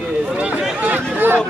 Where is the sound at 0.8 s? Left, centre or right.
Right.